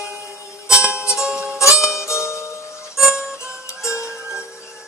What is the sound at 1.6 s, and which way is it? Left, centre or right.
Music, left.